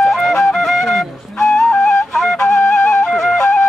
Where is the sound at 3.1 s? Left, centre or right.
Centre.